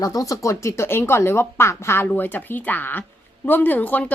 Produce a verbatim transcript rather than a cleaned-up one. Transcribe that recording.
เราต้องสะกดจิตตัวเองก่อนเลยว่าปากพารวยจ้ะพี่จ๋ารวมถึงคน